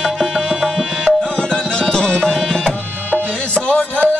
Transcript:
راڻل تو بن تے سوڍل۔